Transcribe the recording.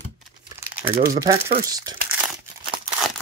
Here goes the pack first.